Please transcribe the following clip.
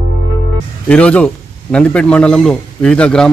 ఈరోజు నందిపేట మండలంలో వివిధ గ్రామ